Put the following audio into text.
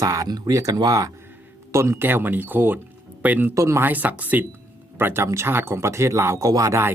สานเรียกกันว่า ต้นแก้วมณีโคตรเป็นต้นไม้ศักดิ์สิทธิ์ประจำชาติของประเทศลาวก็ว่าได้